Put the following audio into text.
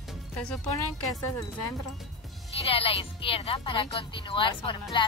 Se supone que este es el centro. Gira a la izquierda para continuar por Plaza.